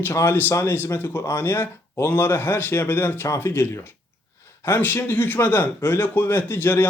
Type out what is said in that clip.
Halisane hizmeti Kur'aniye onlara her şeye bedel kafi geliyor. Hem şimdi hükmeden öyle kuvvetli cereyan.